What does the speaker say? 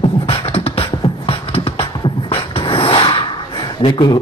Děkuju.